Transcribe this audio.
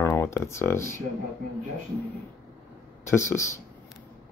Don't know what that says. Tissus?